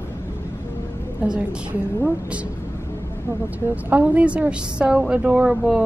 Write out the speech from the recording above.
Those are cute. Little tulips. Oh, these are so adorable.